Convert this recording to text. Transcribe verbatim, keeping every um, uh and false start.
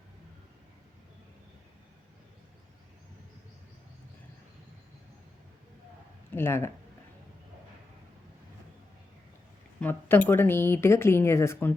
ఇలాగా మొత్తం కూడా నీట్గా క్లీన్ చేసేసుకుంటూ.